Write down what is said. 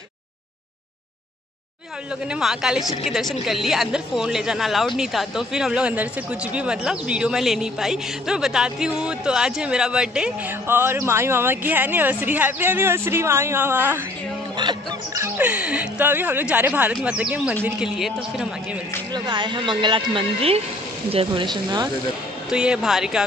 हम लोगों ने महाकालेश्वर के दर्शन कर लिए। अंदर फ़ोन ले जाना अलाउड नहीं था, तो फिर हम लोग अंदर से कुछ भी मतलब वीडियो में ले नहीं पाई। तो मैं बताती हूँ, तो आज है मेरा बर्थडे और मामी मामा की anniversary. Happy anniversary मामी मामा। तो अभी हम लोग जा रहे हैं भारत माता के मंदिर के लिए, तो फिर हम आगे मिलते हैं। हम लोग आए हैं मंगलनाथ मंदिर, जय भुवनेश्वर नाथ। तो ये बाहर का।